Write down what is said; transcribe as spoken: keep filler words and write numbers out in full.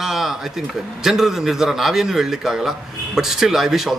I think ಜನರ ನಿರ್ಧಾರ, ನಾವೇನು ಹೇಳಲಿಕ್ಕಾಗಲ್ಲ. But still I wish all.